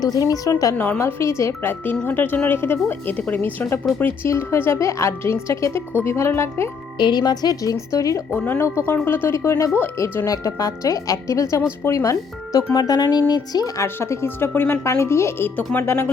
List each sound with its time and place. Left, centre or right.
0.0 s speech: left
0.8 s speech: left
2.0 s speech: left
4.0 s speech: left
7.0 s speech: left
8.4 s speech: left
11.9 s speech: left
13.8 s speech: left